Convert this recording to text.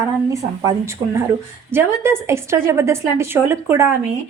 సంపాదించుకున్నారు. జబర్దస్త్, ఎక్స్ట్రా జబర్దస్త్ లాంటి షోలకు కూడా ఆమె.